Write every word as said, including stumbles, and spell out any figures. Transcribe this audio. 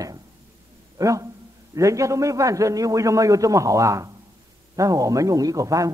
哎呀，人家都没饭吃，你为什么又这么好啊？但是我们用一个方。